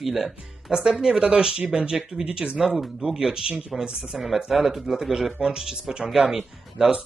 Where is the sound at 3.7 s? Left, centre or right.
Centre.